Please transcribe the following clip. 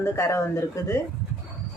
வந்து கரை வந்திருக்குது.